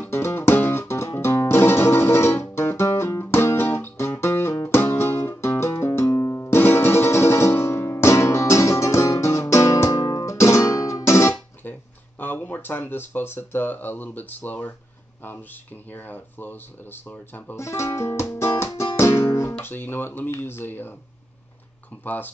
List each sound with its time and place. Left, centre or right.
0.1 s music: left
9.9 s music: left
10.2 s guitar: left
12.2 s speech: left
15.9 s speech: left
17.6 s music: left
19.6 s speech: left
22.0 s speech: left